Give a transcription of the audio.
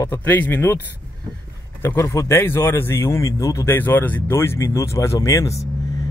Falta 3 minutos. Então quando for 10 horas e 1 minuto, 10 horas e 2 minutos mais ou menos,